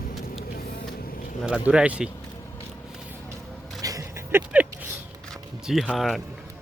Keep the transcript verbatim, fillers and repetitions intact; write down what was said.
মেলা দূরে আইছি। জিহান।